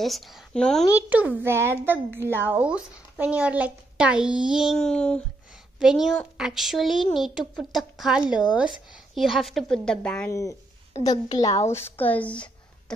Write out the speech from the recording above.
No need to wear the gloves when you're like tying. When you actually need to put the colors, you have to put the gloves, because the